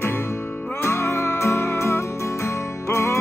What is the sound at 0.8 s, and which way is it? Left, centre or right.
Music, left.